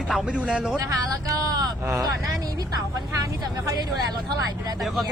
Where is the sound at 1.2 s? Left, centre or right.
Right.